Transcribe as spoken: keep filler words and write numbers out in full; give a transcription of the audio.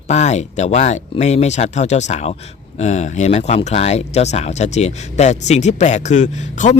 ป้าย แต่ว่าไม่ไม่ชัดเท่าเจ้าสาวเออเห็นไหมความคล้ายเจ้าสาวชัดเจน แต่สิ่งที่แปลกคือเขา